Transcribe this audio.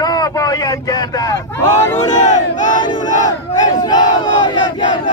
باید گردد. قانون معلولان اجرا باید گردد.